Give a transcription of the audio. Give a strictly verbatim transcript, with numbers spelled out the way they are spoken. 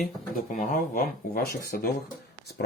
Допомагав вам у ваших садових справах.